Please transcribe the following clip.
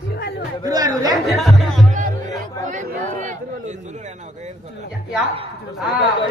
Thiruvarur.